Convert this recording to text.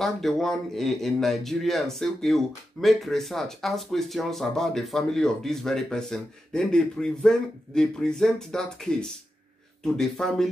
The one in Nigeria and say, okay, oh, make research, ask questions about the family of this very person. Then they present that case to the family.